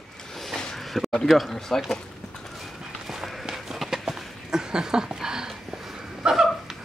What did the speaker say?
Go. Recycle.